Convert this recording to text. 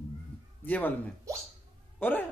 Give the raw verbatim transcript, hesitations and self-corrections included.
ये वाले में। अरे।